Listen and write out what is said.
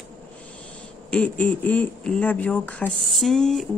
Et la bureaucratie.